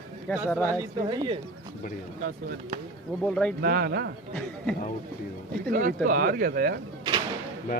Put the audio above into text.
कैसा रहा एक्सपीरियंस? बढ़िया। वो बोल रही ना ना आउट थी वो। इतनी भी तो हार गया था यार। मैं।